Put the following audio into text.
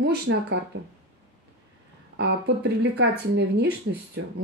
Мощная карта. Под привлекательной внешностью.